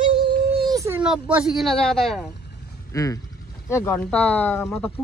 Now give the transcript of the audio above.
सुई नबसिकन जाँदा एक घन्टामा त।